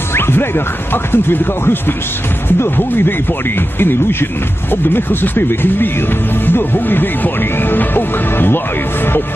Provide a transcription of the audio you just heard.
Vrijdag 28 augustus. De Holiday Party in Illusion. Op de Mechelse Steenweg in Lier. De Holiday Party. Ook live op.